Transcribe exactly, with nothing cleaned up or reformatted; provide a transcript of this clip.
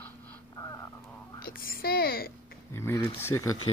It's sick. You made it sick, okay.